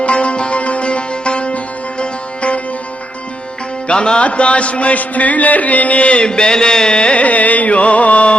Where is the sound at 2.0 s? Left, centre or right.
Left.